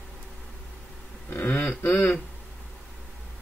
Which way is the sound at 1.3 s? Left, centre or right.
Left.